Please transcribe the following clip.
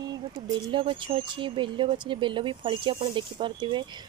ଗୋଟେ ବେଲ ଗଛ ଅଛି, ବେଲ ଗଛରେ ବେଲ ବି ଫଳିଛି, ଆପଣ ଦେଖିପାରୁଥିବେ।